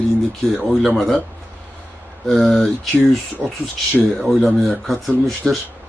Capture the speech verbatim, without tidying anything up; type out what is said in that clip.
Birliği'ndeki oylamada iki yüz otuz kişi oylamaya katılmıştır.